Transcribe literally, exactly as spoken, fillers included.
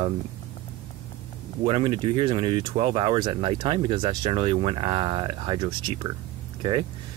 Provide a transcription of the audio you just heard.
Um, what I'm gonna do here is I'm gonna do twelve hours at nighttime because that's generally when uh, hydro's cheaper, okay?